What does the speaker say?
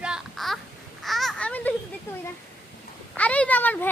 আমি তো কিছু দেখতে পাই না। আরে এই যে আমার।